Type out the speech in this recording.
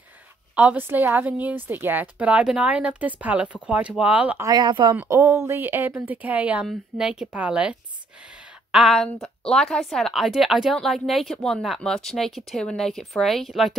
Obviously, I haven't used it yet, but I've been eyeing up this palette for quite a while. I have all the Urban Decay Naked palettes. And like I said, I don't like Naked 1 that much, Naked 2 and Naked 3. Like,